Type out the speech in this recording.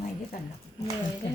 อยคือกันล่ะ เมื่อยเด้